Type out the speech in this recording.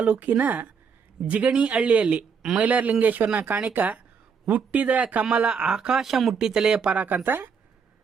ತಾಲೂಕಿನ ಜಿಗಣಿಹಳ್ಳಿಯಲ್ಲಿ ಮೈಲಾರಲಿಂಗೇಶ್ವರನ ಕಾಣಿಕ ಹುಟ್ಟಿದ ಕಮಲ ಆಕಾಶ ಮುಟ್ಟಿತಲೇ ಪರಾಕಂತ.